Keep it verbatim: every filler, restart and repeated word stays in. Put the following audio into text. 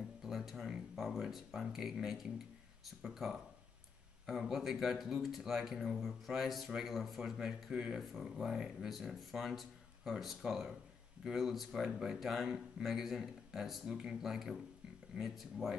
Plutonium-powered pancake-making supercar. Uh, what they got looked like an overpriced regular Ford Mercury with a front horse collar grille described by Time magazine as looking like a meat.